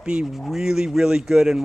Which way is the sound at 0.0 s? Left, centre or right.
Right.